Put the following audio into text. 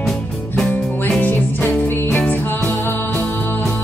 When she's 10 feet tall.